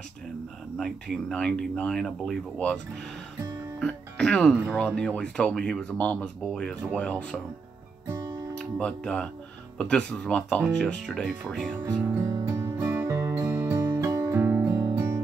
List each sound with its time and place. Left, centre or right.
0.7 s speech: centre
1.3 s speech: centre
3.8 s music: centre
4.6 s speech: centre
8.5 s speech: centre
11.8 s music: right
12.3 s music: right
12.7 s music: right
14.7 s music: right